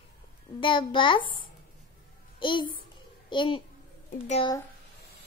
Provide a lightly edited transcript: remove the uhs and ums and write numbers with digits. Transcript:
The bus is in the.